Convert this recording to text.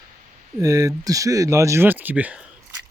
Dışı lacivert gibi.